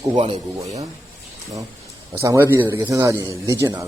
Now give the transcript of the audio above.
ကိုဘွားနဲ့ကိုပေါ့ဗျာနော်။စာမေးပွဲဖြေတယ်တကယ်စဉ်းစားကြည့်ရင်လေ့ကျင့်တာ။